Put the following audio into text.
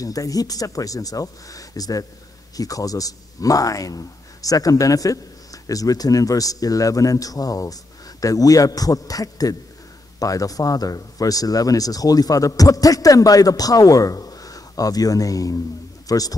That He separates Himself is that He calls us mine. Second benefit is written in verse 11 and 12, that we are protected by the Father. Verse 11, it says, Holy Father, protect them by the power of your name. Verse